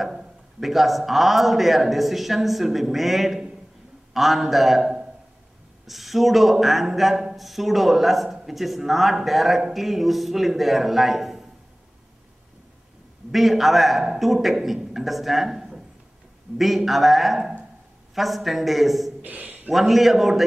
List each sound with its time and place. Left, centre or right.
0.0 s a man's voice: centre
13.3 s a man's voice: centre
19.2 s a sound: right
19.7 s a man's voice: centre